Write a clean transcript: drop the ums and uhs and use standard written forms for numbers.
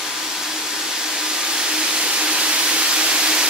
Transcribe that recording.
(no speech)